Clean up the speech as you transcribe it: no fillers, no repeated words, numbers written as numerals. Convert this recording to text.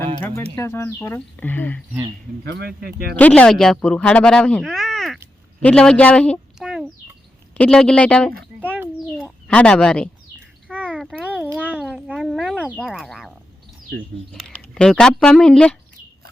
તને ખબર છે સોનપુર? હે, તને ખબર છે ક્યારે? કેટલા વાગે આવે પૂરું? 12:30 આવે છે ને? કેટલા વાગે આવે છે? કેટલા વાગે લાઈટ આવે? 12:30. તો કાપવા માંડ લે.